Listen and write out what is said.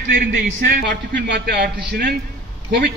Ise partikül madde artışının Covid.